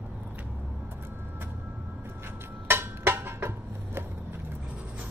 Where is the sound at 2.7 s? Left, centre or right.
Right.